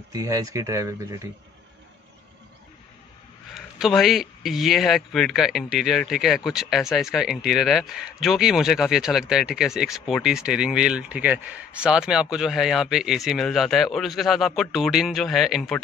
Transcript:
लगती है इसकी ड्राइवेबिलिटी। तो भाई ये है क्विड का इंटीरियर, ठीक है, कुछ ऐसा इसका इंटीरियर है जो कि मुझे काफ़ी अच्छा लगता है, ठीक है। एक sporty steering wheel, ठीक है, साथ में आपको जो है यहाँ पे एसी मिल जाता है और उसके साथ आपको 2 DIN जो है।